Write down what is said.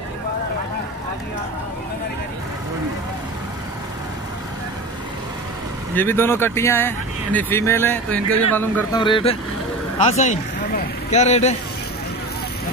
ये भी दोनों कट्टियाँ हैं, यानी फीमेल हैं, तो इनके भी मालूम करता हूँ रेट। हाँ सही, क्या रेट है?